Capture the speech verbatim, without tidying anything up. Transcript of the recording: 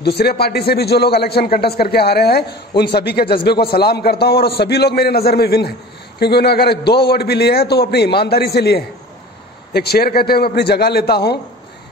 दूसरे पार्टी से भी जो लोग इलेक्शन कंटेस्ट करके आ रहे हैं, उन सभी के जज्बे को सलाम करता हूं और सभी लोग मेरे नज़र में विन है, क्योंकि उन्होंने अगर दो वोट भी लिए हैं तो वो अपनी ईमानदारी से लिए हैं। एक शेर कहते हुए अपनी जगह लेता हूं।